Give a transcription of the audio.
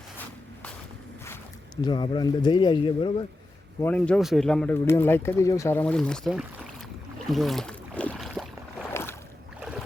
જો આપણે અંદર જઈ રહ્યા છીએ, બરોબર. પોણીમાં જઉં છું એટલા માટે વિડીયોને લાઈક કરી દેજો સારામાંથી મસ્ત. જો.